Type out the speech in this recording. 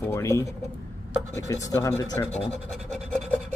40. We could still have the triple.